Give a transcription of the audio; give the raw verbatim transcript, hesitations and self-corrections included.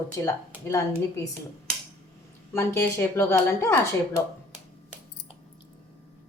ఇలా ఇలా అన్ని పీసులు మనకి ఏ షేప్లో కావాలంటే ఆ షేప్లో.